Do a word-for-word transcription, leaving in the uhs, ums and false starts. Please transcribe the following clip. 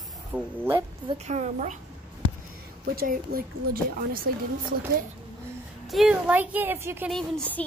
Flip the camera, which I like legit honestly didn't flip it. Do you like it if you can even see?